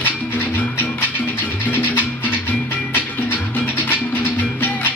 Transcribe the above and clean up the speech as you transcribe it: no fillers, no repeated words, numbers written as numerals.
(no speech)